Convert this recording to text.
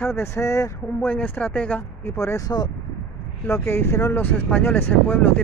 De ser un buen estratega, y por eso lo que hicieron los españoles, el pueblo.